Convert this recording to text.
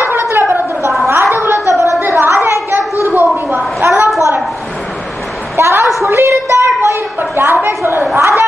ராஜகுலத்துல பிறந்திருக்கான். ராஜகுலத்தை பிறந்து ராஜா எங்கேயாவது தூது போக முடியுமா? அதனாலதான் போறேன். யாராவது சொல்லியிருந்தால் போயிருப்பேன், யாருமே சொல்லல. ராஜா.